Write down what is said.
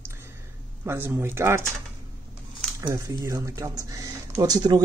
Maar dat is een mooie kaart. Even hier aan de kant. Wat zit er nog?